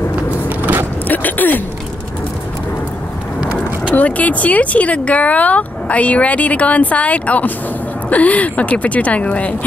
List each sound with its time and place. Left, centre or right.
0.6 s vehicle: right
1.0 s a sound: left
3.9 s speech: left